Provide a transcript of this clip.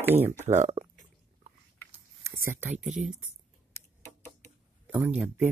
Skin plug. See how tight that is? Only a very